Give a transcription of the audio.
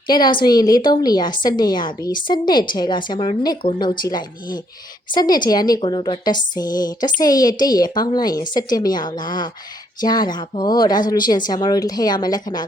ကဲဒါဆိုရင်4 3 4 12ရပြီ။12ထဲကဆရာမတို့2ကိုနှုတ်ကြည့်လိုက်မယ်။12ထဲက2ကိုနှုတ်တော့10 10ရဲ့1ရဲ့ပေါင်းလိုက်ရင်17မရဘူးလား။ရတာပေါ့။ဒါဆိုလို့ရှိရင်ဆရာမတို့ထည့်ရမယ့်လက္ခဏာ။